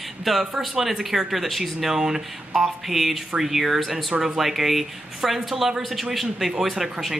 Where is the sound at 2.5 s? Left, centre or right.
Centre.